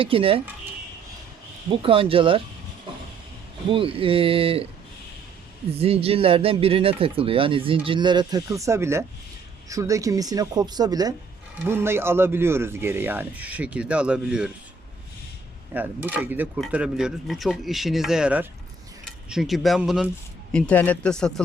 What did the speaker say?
Yine bu kancalar bu zincirlerden birine takılıyor. Yani zincirlere takılsa bile, şuradaki misine kopsa bile bununla alabiliyoruz geri, yani şu şekilde alabiliyoruz. Yani bu şekilde kurtarabiliyoruz. Bu çok işinize yarar. Çünkü ben bunun internette satılan